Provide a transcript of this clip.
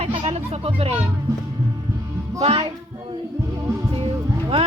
Tagalog sa pobre? 5, 4, 2, 1.